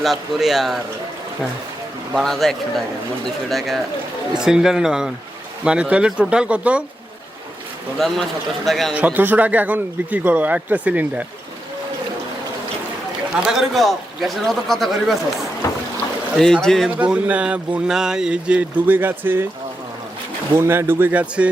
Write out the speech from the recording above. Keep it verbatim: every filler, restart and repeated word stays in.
লাভ করি আর হ্যাঁ। বানা যায় একশো টাকা, মোট দুশো টাকা। সিলিন্ডার নেওয়া মানে তাহলে টোটাল কত? টোটাল মানে সতেরোশো টাকা। আমি সতেরোশো টাকা এখন বিক্রি করো একটা সিলিন্ডার। আশা করি গ্যাসের মতো কথা করি বেসস। এই যে বন্যা, বন্যা এই যে ডুবে গেছে, বন্যা ডুবে গেছে।